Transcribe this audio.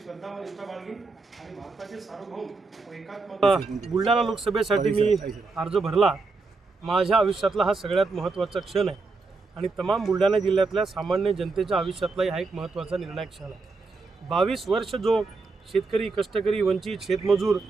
श्रद्धा व निष्ठा बाळगीन आणि भारताचे सार्वभौम व एकात्म. बुलढाणा लोकसभेसाठी मी अर्ज भरला. माझ्या आयुष्यातला हा सगळ्यात महत्त्वाचा क्षण आहे आणि तमाम बुलढाणा जिल्ह्यातल्या सामान्य जनतेच्या आयुष्यातलाही हा एक महत्त्वाचा निर्णायक क्षण आहे. 22 वर्ष जो शेतकरी, कष्टकरी, वंचित, शेतमजूर.